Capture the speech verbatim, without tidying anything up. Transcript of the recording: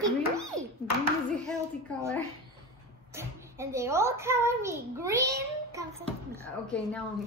Green, green is a healthy color. And they all color me. Green comes with me. Okay, now.